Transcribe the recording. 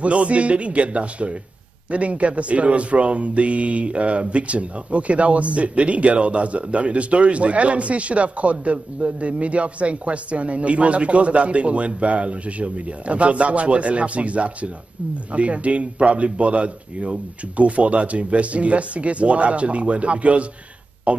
No, they didn't get that story. They didn't get the story. It was from the victim now. Okay, that was... They didn't get all that. I mean, the stories they got... LMC should have called the media officer in question. And it was because that thing went viral on social media. I'm sure that's what LMC is acting on. They didn't probably bother, you know, to go further to investigate what actually went. Because